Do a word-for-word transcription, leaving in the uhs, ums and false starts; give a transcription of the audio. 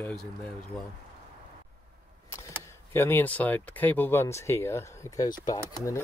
Goes in there as well. Okay, on the inside, the cable runs here, it goes back, and then it